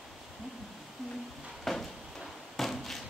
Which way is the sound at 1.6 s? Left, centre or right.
Centre.